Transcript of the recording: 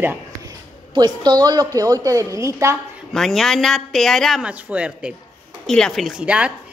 Pues todo lo que hoy te debilita, mañana te hará más fuerte. Y la felicidad.